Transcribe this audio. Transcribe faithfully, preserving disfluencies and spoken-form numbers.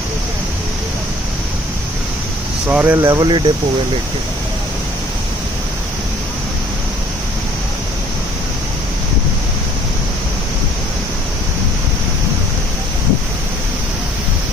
सारे लेवल ही डिप हो गए लेक के।